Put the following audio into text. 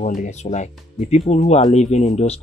So like the people who are living in those